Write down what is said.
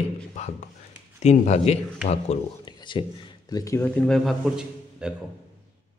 ভাগ, তিন ভাগে ভাগ করব, ঠিক আছে? তাহলে কীভাবে তিন ভাগে ভাগ করছি দেখো।